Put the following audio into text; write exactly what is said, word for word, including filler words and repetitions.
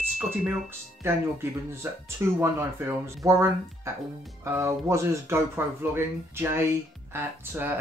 Scotty Milks, Daniel Gibbons at two one nine Films, Warren at uh, Wazza's GoPro Vlogging, Jay at uh,